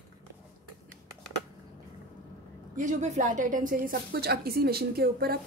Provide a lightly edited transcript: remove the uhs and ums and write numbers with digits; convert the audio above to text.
ये जो भी फ्लैट आइटम्स है ये सब कुछ आप इसी मशीन के ऊपर आप